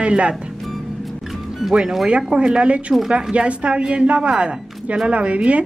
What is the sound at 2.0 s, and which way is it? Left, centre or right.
A woman's voice, right.